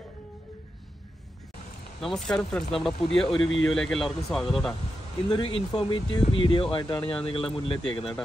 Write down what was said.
നമസ്കാരം ഫ്രണ്ട്സ്, നമ്മുടെ പുതിയ ഒരു വീഡിയോയിലേക്ക് എല്ലാവർക്കും സ്വാഗതം കേട്ടോ. ഇന്നൊരു ഇൻഫോർമേറ്റീവ് വീഡിയോ ആയിട്ടാണ് ഞാൻ നിങ്ങളുടെ മുന്നിലെത്തിയേക്കുന്നത് കേട്ടോ.